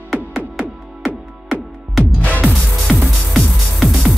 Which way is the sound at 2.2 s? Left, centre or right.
Left.